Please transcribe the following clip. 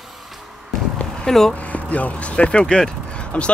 Hello. Yo, they feel good. I'm